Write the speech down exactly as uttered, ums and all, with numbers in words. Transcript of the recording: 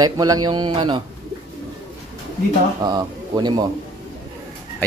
Type mo lang yung ano. Dito? Oo, kunin mo.